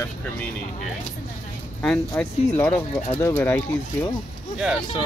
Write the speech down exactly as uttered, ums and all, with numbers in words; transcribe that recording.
Cremini here. And I see a lot of other varieties here. Yeah, so.